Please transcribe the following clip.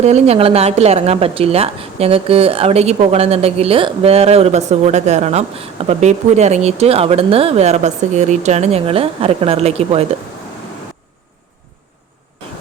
ഞങ്ങളെ നാട്ടിലിറങ്ങാൻ പറ്റില്ല. ഞങ്ങൾക്ക് അവിടേക്ക് പോകണമെന്നുണ്ടെങ്കിൽ വേറെ ഒരു ബസ് കൂടെ കയറണം. അപ്പോൾ ബേപ്പൂർ ഇറങ്ങിയിട്ട് അവിടുന്ന് വേറെ ബസ് കയറിയിട്ടാണ് ഞങ്ങൾ അരക്കിണറിലേക്ക് പോയത്.